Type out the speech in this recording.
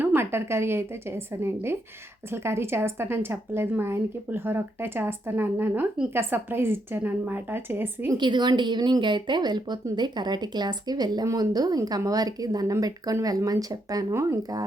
Matar curry అయితే చేశానండి. అసలు కర్రీ చేస్తానని చెప్పలేదు మా ఆయనకి, పులిహోర ఒకటే చేస్తాను అన్నాను. ఇంకా సర్ప్రైజ్ ఇచ్చాను అనమాట చేసి. ఇంక ఇదిగోండి ఈవినింగ్ అయితే వెళ్ళిపోతుంది కరాటే క్లాస్కి. వెళ్ళే ముందు ఇంకా అమ్మవారికి దండం పెట్టుకొని వెళ్ళమని చెప్పాను. ఇంకా.